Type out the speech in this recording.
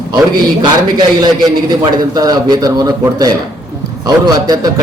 ಅವರಿಗೆ ಈ ಕಾರ್ಮಿಕ ಇಲಾಖೆ ನಿಗದಿ ಮಾಡಿದಂಥ ವೇತನವನ್ನು ಕೊಡ್ತಾ ಇಲ್ಲ. ಅವರು ಅತ್ಯಂತ.